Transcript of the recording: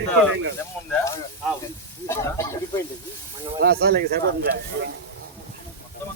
Sir, సరిపోతుంది.